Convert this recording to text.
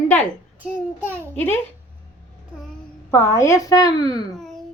சுண்டல். இது பாயசம்.